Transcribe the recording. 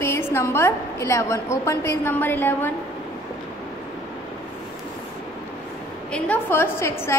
Page number 11. Open page number 11. In the first exercise,